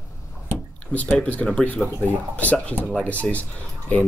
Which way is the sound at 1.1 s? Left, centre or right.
Centre.